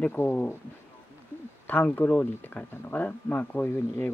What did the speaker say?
で、こう、タンクローリーって書いてあるのかな。まあ、こういうふうに英語。